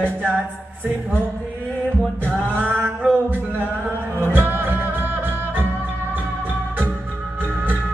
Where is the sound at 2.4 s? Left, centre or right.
Left.